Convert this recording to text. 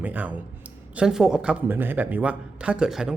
ไม่เอา ฉัน Four of Cups ผมแนะนำให้แบบนี้ว่า ถ้าเกิดใครต้อง